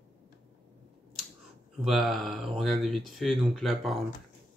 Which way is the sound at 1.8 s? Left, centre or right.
Centre.